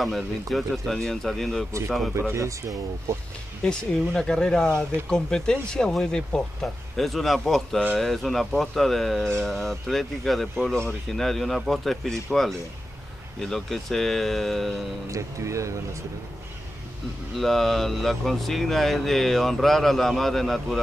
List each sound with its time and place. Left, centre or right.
0.0 s speech: centre
2.3 s speech: right
3.6 s speech: centre
15.0 s speech: right
17.4 s speech: centre